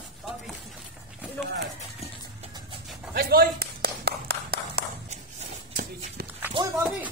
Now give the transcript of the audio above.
Nice boy! Uy, Bobby!